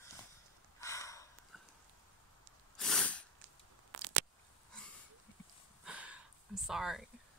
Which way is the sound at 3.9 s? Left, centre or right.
Right.